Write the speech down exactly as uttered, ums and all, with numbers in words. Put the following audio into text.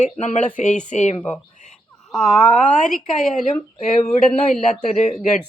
നമ്മൾ ഫേസ് ചെയ്യുമ്പോൾ ആർക്കായാലും എവിടുന്നോ ഇല്ലാത്തൊരു ഗട്ട്സ്.